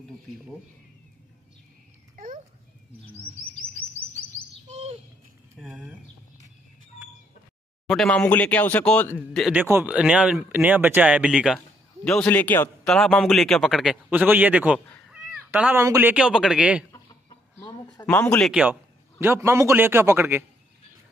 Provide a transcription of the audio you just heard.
दूध पीवो। छोटे मामू को लेके आओ, उसे को देखो नया नया बच्चा आया बिल्ली का, जाओ उसे लेके आओ। तलहा मामू को लेके आओ पकड़ के, उसे को ये देखो, तलहा मामू को लेके आओ पकड़ के, मामू को लेके आओ, जाओ मामू को लेके आओ पकड़ के।